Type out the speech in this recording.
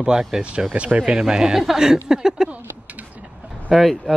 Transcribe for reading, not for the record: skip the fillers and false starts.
Blackface joke. I spray painted my hand. Like, oh. All right,